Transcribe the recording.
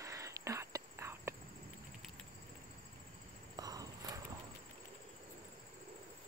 Not out of.